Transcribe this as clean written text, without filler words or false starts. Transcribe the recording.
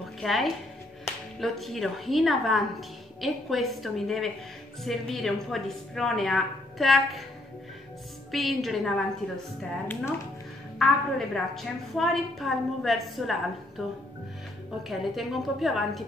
Ok? Lo tiro in avanti e questo mi deve servire un po' di sprone a tac, spingere in avanti lo sterno. Apro le braccia in fuori, palmo verso l'alto. Ok, le tengo un po' più avanti.